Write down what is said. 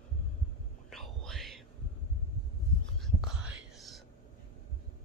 No way. Guys.